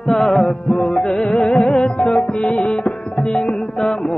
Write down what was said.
করেছ কি চিন্তা?